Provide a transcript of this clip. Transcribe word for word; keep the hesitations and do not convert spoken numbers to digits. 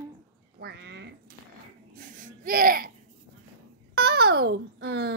Yeah. Oh! Um.